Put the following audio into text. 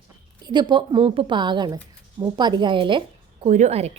ഇതിപ്പോൾ മൂപ്പ് പാകമാണ്. മൂപ്പ് അധികമായാൽ കുരു അരയ്ക്കും.